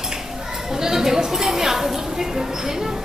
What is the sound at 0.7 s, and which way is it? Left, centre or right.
Speech, centre.